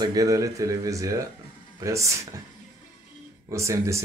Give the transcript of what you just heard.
Гледали телевизия през 80.